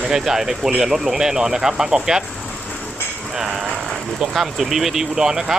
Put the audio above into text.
ค่าใช้จ่ายในครัวเรือนลดลงแน่นอนนะครับบางกอกแก๊ส อยู่ตรงข้ามศูนย์BYD อุดรนะครับ